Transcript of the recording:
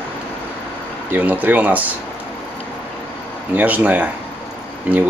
И внутри у нас нежная, не